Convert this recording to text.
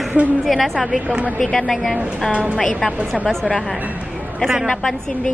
Sinasabi ko, muntikan na niyang maitapon sa basurahan. Kasi napansin din.